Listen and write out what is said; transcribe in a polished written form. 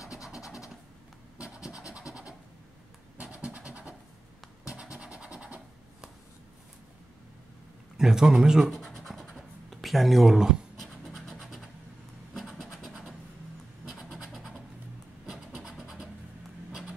Εδώ νομίζω το πιάνει όλο.